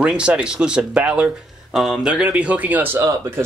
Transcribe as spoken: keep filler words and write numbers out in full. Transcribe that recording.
Ringside exclusive Balor. Um, they're going to be hooking us up because